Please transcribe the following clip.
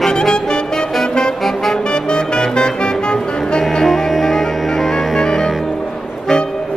(no speech)